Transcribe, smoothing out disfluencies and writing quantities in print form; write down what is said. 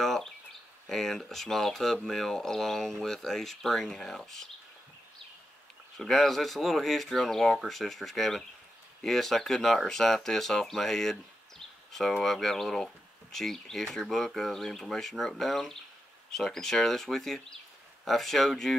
And a small tub mill along with a spring house. So guys, that's a little history on the Walker Sisters Cabin. Yes, I could not recite this off my head, so I've got a little cheat history book of the information wrote down so I can share this with you. I've showed you